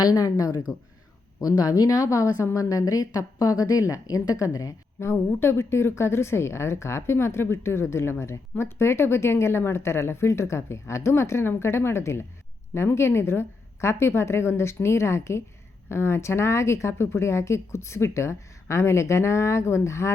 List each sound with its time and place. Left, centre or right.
0.0 s a woman's voice: left
5.0 s speech: left